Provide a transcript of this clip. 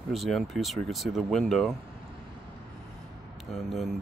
Here's the end piece where you can see the window, and then